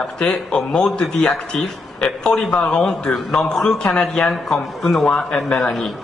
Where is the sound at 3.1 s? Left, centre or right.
Centre.